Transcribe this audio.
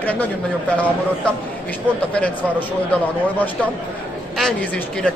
Nagyon-nagyon felháborodtam, és pont a Ferencváros oldalán olvastam. Elnézést kérek.